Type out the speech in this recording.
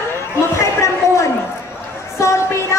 29 02។